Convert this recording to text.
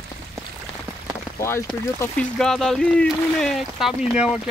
Rapaz, perdi outra fisgada ali, moleque. Tá milhão aqui.